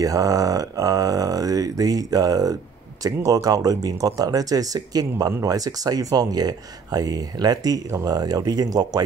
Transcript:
你整個教育裏面覺得咧，即係識英文或者識西方嘢係叻啲，咁啊有啲英國貴。